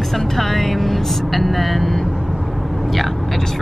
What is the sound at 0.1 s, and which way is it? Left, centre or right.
Vehicle, centre.